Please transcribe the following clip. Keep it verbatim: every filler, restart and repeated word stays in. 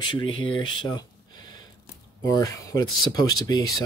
Shooter here, so, or what it's supposed to be. So.